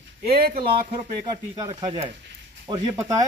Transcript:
1 लाख रुपए का टीका रखा जाए। और ये बताया।